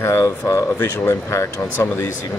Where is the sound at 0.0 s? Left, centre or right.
Left.